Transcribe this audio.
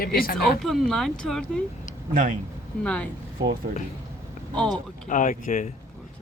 It's open 9:30? 9. 9. 4:30. Oh, okay. Okay.